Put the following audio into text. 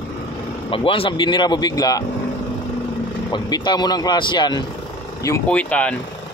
Pag once ang binira mo bigla, pagbitaw mo ng clutch yan, yung puwitan,